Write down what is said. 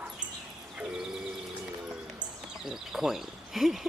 Queen.